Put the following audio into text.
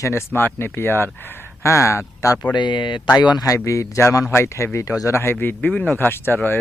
Smart Napier, হ্যাঁ, তারপরে Taiwan hybrid, German white hybrid, অজনা hybrid, বিভিন্ন ঘাস চারা।